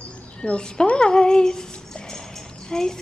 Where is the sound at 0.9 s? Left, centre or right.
Left.